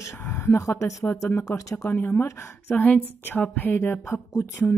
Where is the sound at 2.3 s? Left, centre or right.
Left.